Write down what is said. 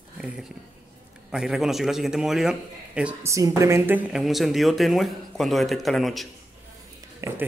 Ahí reconoció la siguiente modalidad. Es simplemente en un encendido tenue cuando detecta la noche. Este